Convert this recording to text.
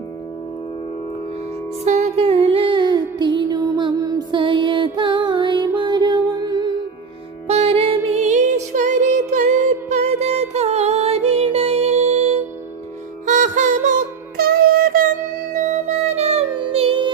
സകലത്തിനുമംസയതായി മരുവും പരമേശ്വരി ത്വൽപദധാരിണയിൽ അഹമൊക്കയകന്നു മനം.